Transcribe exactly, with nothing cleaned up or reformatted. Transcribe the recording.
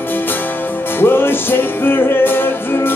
Well, they shake their heads and